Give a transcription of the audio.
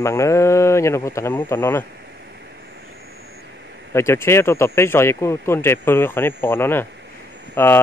Bằng nữa nhân là tận muốn tận nó nè. Rồi cho chế tôi tập bây giờ cũng tuân đẹp bự khỏi này bỏ nó nè.